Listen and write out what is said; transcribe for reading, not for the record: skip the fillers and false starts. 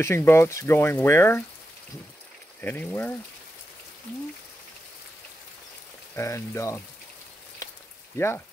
Fishing boats going where? Anywhere? And yeah.